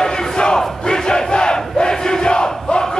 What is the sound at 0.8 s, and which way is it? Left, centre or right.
Crowd, centre.